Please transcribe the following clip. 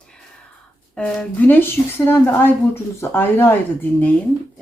Güneş, yükselen ve ay burcunuzu ayrı ayrı dinleyin.